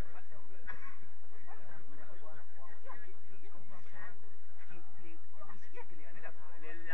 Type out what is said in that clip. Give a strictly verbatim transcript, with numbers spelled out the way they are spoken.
Ni siquiera que le gané la, la